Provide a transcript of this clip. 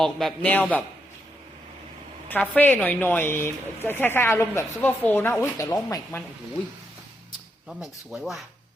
ออกแบบแนวแบบ คาเฟ่หน่อยๆคล้ายๆอารมณ์แบบซูเปอร์โฟนะอุ้ยแต่ล้อแม็กมันโอ้โห ล้อแม็กสวยว่ะ